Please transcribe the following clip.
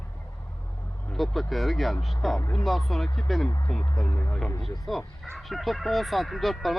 Toprak ayarı gelmiş. Tamam. Bundan sonraki benim komutlarımla hareket edeceğiz. Tamam. Şimdi topla 10 santim 4 parmak.